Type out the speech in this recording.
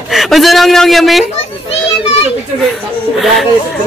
Unsa nang nang yami?